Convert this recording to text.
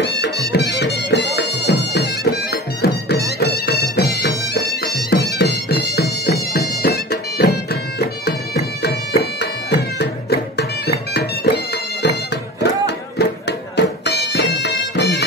(no speech)